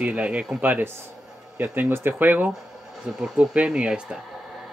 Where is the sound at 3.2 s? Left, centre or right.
Centre.